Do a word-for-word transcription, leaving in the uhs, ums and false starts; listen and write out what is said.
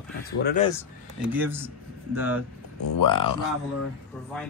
That's what it is. It gives the Wow. traveler provided.